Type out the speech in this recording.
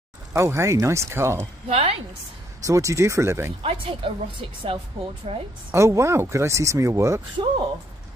Oh, hey, nice car. Thanks. So what do you do for a living? I take erotic self-portraits. Oh, wow. Could I see some of your work? Sure.